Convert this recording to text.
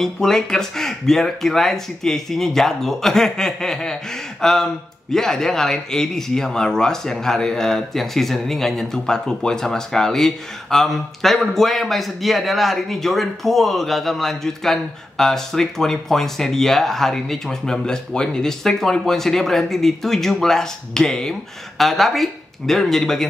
Nipu Lakers biar kirain si THT-nya jago. Ya, dia ngalahin AD sih sama Russ yang season ini nggak nyentuh 40 poin sama sekali. Tapi menurut gue yang paling sedih adalah hari ini Jordan Poole gagal melanjutkan streak 20 points-nya dia. Hari ini cuma 19 poin, jadi streak 20 points-nya dia berhenti di 17 game. Tapi dia menjadi bagian.